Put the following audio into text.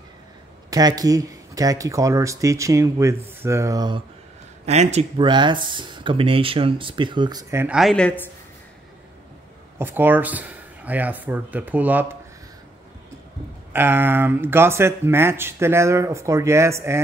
Khaki color stitching with antique brass combination, speedhooks and eyelets. Of course, I asked for the pull up. Gusset match the leather, of course, yes.